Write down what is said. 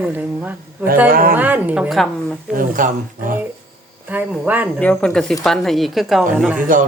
มื้อใดมื้อวาน มื้อไทยมื้อวานนี่แหม ค่ำๆ นะ เริ่มค่ำเนาะ ไทยหมู่บ้าน เดี๋ยวเพิ่นก็สิฝันให้อีกคือเก่า ฝัน แล้วเนาะ อีกคือเก่า